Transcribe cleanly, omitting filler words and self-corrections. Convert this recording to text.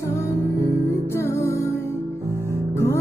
সঞ্চয়।